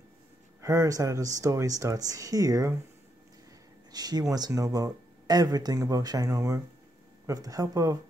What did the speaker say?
Her side of the story starts here. She wants to know about everything about Shinomer. With the help of